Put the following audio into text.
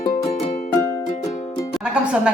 வணக்கம்.